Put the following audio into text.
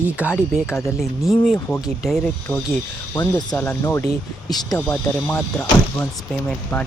ಈ ಗಾಡಿ ಬೇಕಾದಲ್ಲಿ ನೀವೇ ಹೋಗಿ, ಡೈರೆಕ್ಟ್ ಹೋಗಿ ಒಂದು ಸಲ ನೋಡಿ, ಇಷ್ಟವಾದರೆ ಮಾತ್ರ ಅಡ್ವಾನ್ಸ್ ಪೇಮೆಂಟ್ ಮಾಡಿ.